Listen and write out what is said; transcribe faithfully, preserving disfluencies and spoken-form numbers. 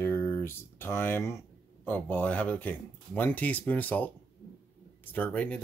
There's time. Oh, well, I have it. Okay. One teaspoon of salt. Start writing it